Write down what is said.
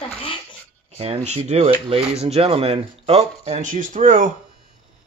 The heck? Can she do it, ladies and gentlemen? Oh, and she's through.